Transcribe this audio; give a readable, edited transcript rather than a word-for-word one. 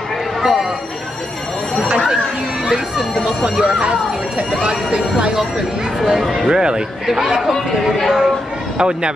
But I think you loosened them up on your head when you were taking the bags, they fly off really easily. Really? They're really comfy, they're really nice. I would never.